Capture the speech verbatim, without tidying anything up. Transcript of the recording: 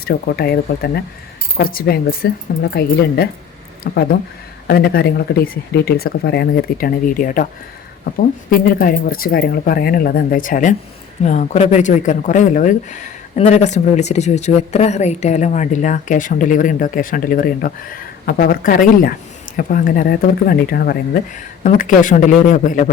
Stock ഔട്ടായി. അതുപോലെ തന്നെ കുറച്ച് ബാംഗിൾസ് നമ്മളെ കയ്യിലുണ്ട്. അപ്പോൾ അതും അതിന്റെ കാര്യങ്ങളൊക്കെ ഡീ ഡീറ്റെയിൽസൊക്കെ പറയാമെന്ന് കരുതിയിട്ടാണ് വീഡിയോ കേട്ടോ. അപ്പോൾ പിന്നെ ഒരു കാര്യം, കുറച്ച് കാര്യങ്ങൾ പറയാനുള്ളത് എന്താ വെച്ചാൽ, കുറേ പേര് ചോദിക്കാറുണ്ട്, കുറേ അല്ല, ഒരു ഇന്നലെ കസ്റ്റമർ വിളിച്ചിട്ട് ചോദിച്ചു, എത്ര റേറ്റ് ആയാലും വേണ്ടില്ല, cash on delivery ഉണ്ടോ, cash on delivery ഉണ്ടോ? അപ്പോൾ അവർക്കറിയില്ല. അപ്പോൾ അങ്ങനെ അറിയാത്തവർക്ക് വേണ്ടിയിട്ടാണ് പറയുന്നത്, നമുക്ക് cash on delivery available.